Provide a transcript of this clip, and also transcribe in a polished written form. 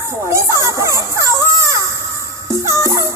พี่สอนเพชรเขาอะ เขาทำ